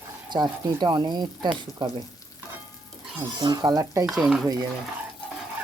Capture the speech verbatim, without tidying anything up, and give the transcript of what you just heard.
চাটনিটা অনেকটা শুকাবে, একদম কালারটাই চেঞ্জ হয়ে যাবে।